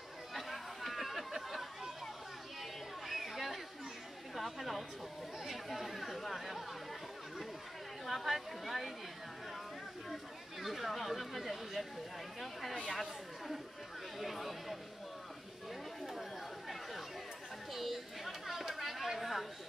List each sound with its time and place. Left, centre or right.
0.3 s chatter: centre
3.1 s a sound: centre
4.4 s chatter: centre
5.4 s speech: centre
10.6 s speech: centre
14.1 s speech: centre
16.1 s chatter: centre
17.7 s a sound: centre
18.8 s chatter: centre